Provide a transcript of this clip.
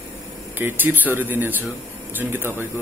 केही टिप्सहरू दिनेछु जुन कि तपाईँको।